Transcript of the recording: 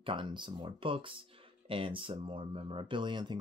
gotten some more books and some more memorabilia and things.